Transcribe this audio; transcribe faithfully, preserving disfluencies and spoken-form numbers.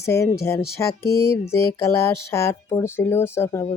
ধ্যান সাকিব যে colour shirt পরছিল, চশমা।